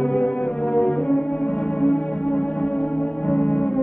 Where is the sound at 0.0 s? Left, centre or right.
Left.